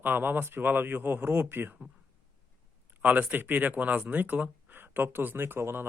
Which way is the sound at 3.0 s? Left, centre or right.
Right.